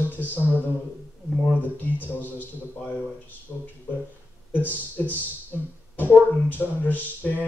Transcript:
Into some of the more of the details as to the bio I just spoke to, but it's important to understand.